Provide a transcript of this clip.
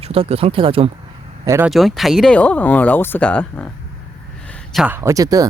초등학교 상태가 좀 에라죠. 다 이래요. 라오스가. 자, 어쨌든.